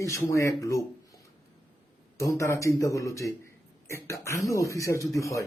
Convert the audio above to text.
এই সময় এক লোক, তখন তারা চিন্তা করলো যে একটা আর্মি অফিসার যদি হয়।